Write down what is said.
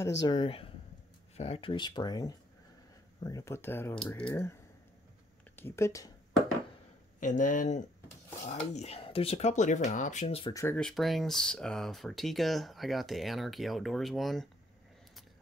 That is our factory spring. We're going to put that over here to keep it. And then there's a couple of different options for trigger springs. For Tikka, I got the Anarchy Outdoors one.